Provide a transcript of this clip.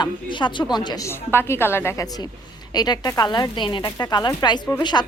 750। বাকি কালার দেখাচ্ছি। এটা একটা কালার, দেন এটা একটা কালার। প্রাইস পড়বে।